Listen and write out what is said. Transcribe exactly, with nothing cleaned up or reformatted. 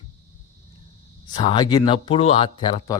సాగినప్పుడు ఆ తెర.